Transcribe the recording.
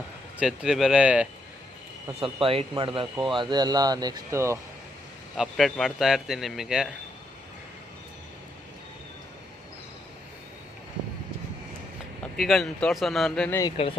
ಛತ್ರಿ ಬೇರೆ ಒಂದು ಸ್ವಲ್ಪ ಹೈಟ್ ಮಾಡಬೇಕು. ಅದು ಎಲ್ಲ ನೆಕ್ಸ್ಟು ಅಪ್ಡೇಟ್ ಮಾಡ್ತಾ ಇರ್ತೀನಿ ನಿಮಗೆ. ಹಕ್ಕಿಗಳನ್ನ ತೋರ್ಸೋಣ ಅಂದ್ರೇ ಈ ಕಡೆ.